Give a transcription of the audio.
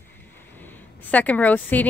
Second row seating.